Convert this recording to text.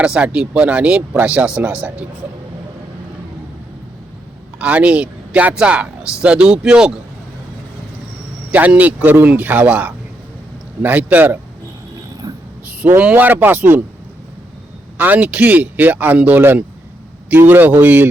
साठी पण आणि प्रशासनासाठी पण, आणि त्याचा सदुपयोग त्यांनी करून घ्यावा, नाहीतर सोमवारपासून आणखी हे आंदोलन तीव्र होईल.